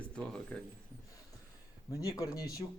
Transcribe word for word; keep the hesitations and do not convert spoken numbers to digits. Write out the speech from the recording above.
Того, конечно. Мені Корнійчук.